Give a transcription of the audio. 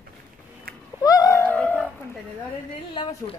Y a la derecha los contenedores de la basura.